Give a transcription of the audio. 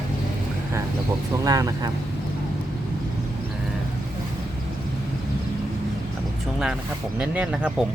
ระบบช่วงล่างนะครับ ระบบช่วงล่างนะครับผมแน่นๆนะครับผม